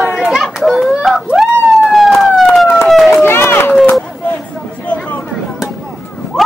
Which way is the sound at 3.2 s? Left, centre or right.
Left.